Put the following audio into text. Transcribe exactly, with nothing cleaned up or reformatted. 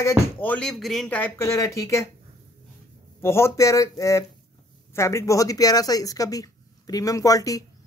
जी olive green type colour है, ठीक है, बहुत प्यारा फैब्रिक, बहुत ही प्यारा सा इसका भी प्रीमियम क्वालिटी।